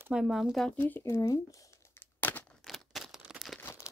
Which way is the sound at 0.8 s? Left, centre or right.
Left.